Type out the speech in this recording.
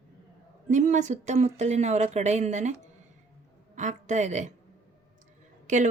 ನಿಮ್ಮ ಸುತ್ತಮುತ್ತಲಿನವರ ಕಡೆಯಿಂದನೇ ಆಗ್ತಾ ಇದೆ. ಕೆಲವು.